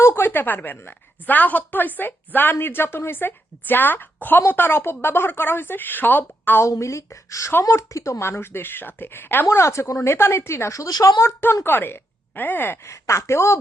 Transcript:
কইতে পারবেন না। যা হত্যা হয়েছে, যা নির্যাতন হয়েছে, যা ক্ষমতার অপব্যবহার করা হয়েছে, সব আওয়ামী লীগ সমর্থিত মানুষদের সাথে। এমনও আছে কোনো নেতা নেত্রী না, শুধু সমর্থন করে, হ্যাঁ, তাতেও।